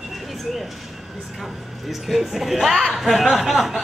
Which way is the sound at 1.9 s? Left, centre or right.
Centre.